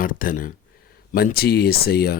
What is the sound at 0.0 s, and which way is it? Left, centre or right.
Speech, left.